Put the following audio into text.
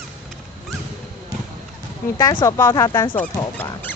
你单手抱他，单手投吧。